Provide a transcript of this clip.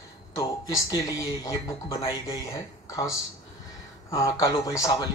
तो इसके लिए ये बुक बनाई गई है खास कालूभाई सावलिया।